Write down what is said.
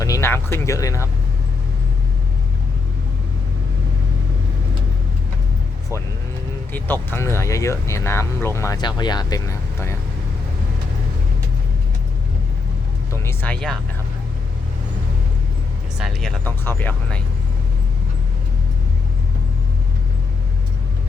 ตอนนี้น้ำขึ้นเยอะเลยนะครับ ฝน ที่ตกทางเหนือเยอะๆเนี่ยน้ำลงมาเจ้าพระยาเต็มนะครับตอนนี้ ตรงนี้ทรายยากนะครับ เดี๋ยวทรายละเอียดเราต้องเข้าไปเอาข้างใน